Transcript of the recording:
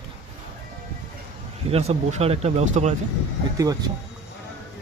এখানে সব বসার একটা ব্যবস্থা করা আছে, দেখতেই পাচ্ছ।